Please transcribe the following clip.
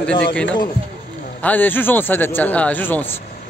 اللي كاينه. هذا 2.5، هذا 2.5.